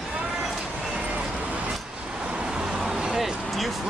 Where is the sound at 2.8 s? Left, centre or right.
Centre.